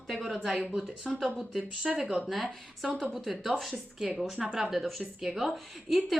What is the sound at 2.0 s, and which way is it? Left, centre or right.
Speech, centre.